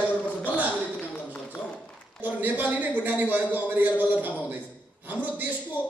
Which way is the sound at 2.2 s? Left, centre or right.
Right.